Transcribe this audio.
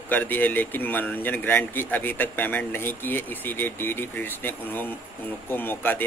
कर दी है, लेकिन मनोरंजन ग्रांट की अभी तक पेमेंट नहीं की है। इसीलिए DD free dish ने उनको मौका।